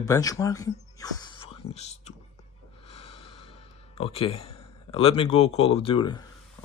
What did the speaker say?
Benchmarking? You fucking stupid. Okay, let me go Call of Duty.